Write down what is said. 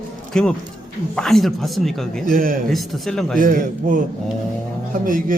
그게 뭐 많이들 봤습니까 그게? 예. 베스트셀러인가요? 예, 뭐 하면 이게.